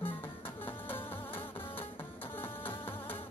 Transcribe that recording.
(no speech)